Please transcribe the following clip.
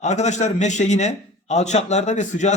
Arkadaşlar meşe yine alçaklarda ve sıcağı